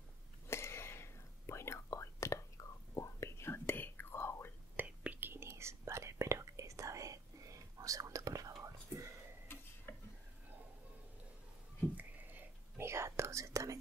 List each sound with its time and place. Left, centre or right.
0.5 s whispering: left
3.3 s whispering: left
4.7 s whispering: right
5.3 s whispering: right
9.9 s stir: left
12.0 s a sound: right
12.7 s whispering: right